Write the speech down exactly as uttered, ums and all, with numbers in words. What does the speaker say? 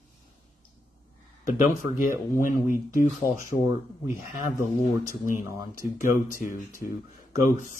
But don't forget, when we do fall short, we have the Lord to lean on, to go to, to go